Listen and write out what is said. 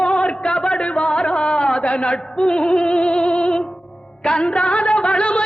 கபடு வாராத நட்பும் கன்றாத வளமை.